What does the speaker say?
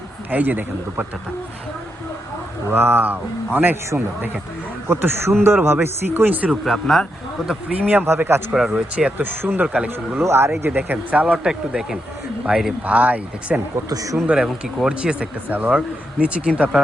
এই যে দেখেন দুপাট্টাটা, ওয়াও, অনেক সুন্দর। দেখেন কত সুন্দরভাবে সিকোয়েন্সের উপরে আপনার কত প্রিমিয়াম ভাবে কাজ করা রয়েছে, এত সুন্দর কালেকশনগুলো। আর এই যে দেখেন সালোয়ারটা একটু দেখেন, বাইরে ভাই দেখছেন কত সুন্দর এবং কি গর্জিয়াস একটা সালোয়ার। নিচে কিন্তু আপনার।